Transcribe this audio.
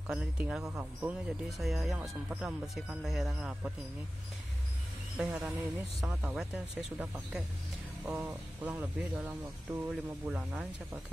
Karena ditinggal ke kampung ya, jadi saya yang nggak sempat lah membersihkan leheran knalpot ini. Leherannya ini sangat awet ya, saya sudah pakai kurang lebih dalam waktu 5 bulanan saya pakai.